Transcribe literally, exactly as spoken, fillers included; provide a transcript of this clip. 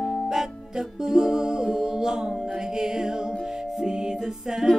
But the fool on the hill sees the sun.